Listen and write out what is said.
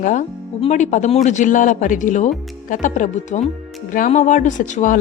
ఉమ్మడి 13 జిల్లాల పరిధిలో గత ప్రభుత్వం గ్రామ వార్డు సచివాలయాలు.